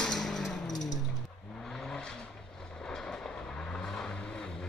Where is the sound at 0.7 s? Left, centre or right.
Left.